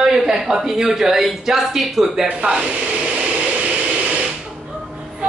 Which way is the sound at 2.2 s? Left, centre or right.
Right.